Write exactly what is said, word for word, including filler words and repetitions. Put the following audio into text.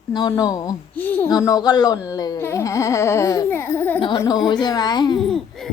No no no no ก็หล่นเลย No no ใช่ไหม